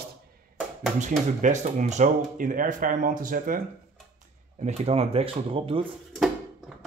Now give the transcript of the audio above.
Dus misschien is het het beste om hem zo in de airfryermand te zetten. En dat je dan het deksel erop doet.